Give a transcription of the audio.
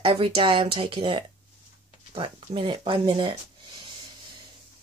Every day I'm taking it like minute by minute.